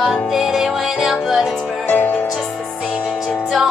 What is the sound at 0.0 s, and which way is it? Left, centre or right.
Music, centre.